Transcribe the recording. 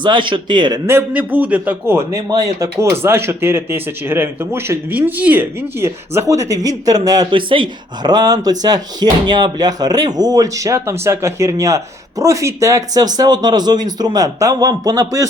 За 4. Не буде такого, немає такого за 4 тисячі гривень, тому що він є, він є. Заходите в інтернет, ось цей грант, оця херня, бляха, револьт, ще там всяка херня. Профітек, це все одноразовий інструмент. Там вам понаписують.